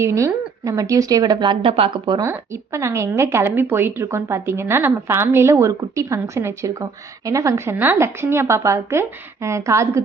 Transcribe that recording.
Evening நம்ம டியூஸ்டேவோட vlog தான் பார்க்க போகிறோம். இப்போ நாங்கள் எங்கே கிளம்பி போயிட்டுருக்கோம்னு பார்த்தீங்கன்னா, நம்ம ஃபேமிலியில் ஒரு குட்டி ஃபங்க்ஷன் வச்சுருக்கோம். என்ன ஃபங்க்ஷன்னா, தக்ஷன்யா பாப்பாவுக்கு காது.